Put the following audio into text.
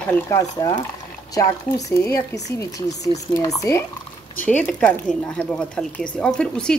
हल्का सा चाकू से या किसी भी चीज़ से इसमें ऐसे छेद कर देना है बहुत हल्के से। और फिर उसी